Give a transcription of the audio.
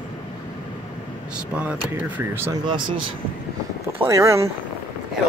Spot up here for your sunglasses, but plenty of room and a